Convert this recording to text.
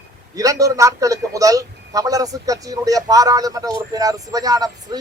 இரண்டொரு நாட்களுக்கு முதல் தமிழரசு கட்சியினுடைய பாராளுமன்ற உறுப்பினர் சிவஞானம்.